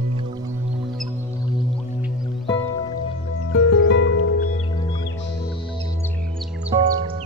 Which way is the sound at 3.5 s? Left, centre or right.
Left.